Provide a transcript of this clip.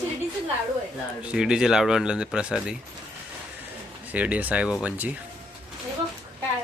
शिर्डीचे लाडू आहे. शिर्डीचे लाडू आणलं ते प्रसादी, शिर्डी साईबाबांची. हे बघ काय.